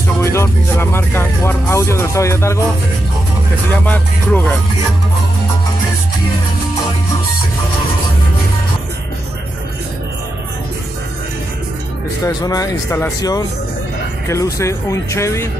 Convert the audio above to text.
Distribuidor de la marca War Audio del estado de Hidalgo, que se llama Kruger. Esta es una instalación que luce un Chevy.